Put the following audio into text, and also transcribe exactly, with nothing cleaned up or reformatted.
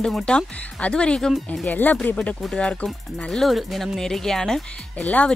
കണ്ടുമുട്ടാം. അതുവരേക്കും എൻ്റെ എല്ലാ പ്രിയപ്പെട്ട കൂട്ടുകാർക്കും നല്ലൊരു ദിനം നേരുകയാണ്. എല്ലാവരും.